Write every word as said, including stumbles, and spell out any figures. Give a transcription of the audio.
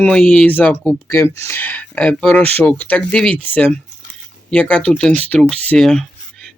Моєї закупки е, порошок. Так дивіться, яка тут інструкція.